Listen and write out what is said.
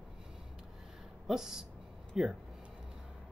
Here.